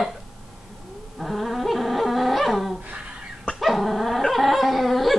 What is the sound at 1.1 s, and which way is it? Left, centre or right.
Dog, centre.